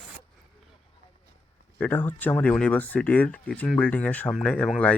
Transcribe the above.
এটা হচ্ছে আমার ইউনিভার্সিটির টিচিং বিল্ডিং এর সামনে এবং।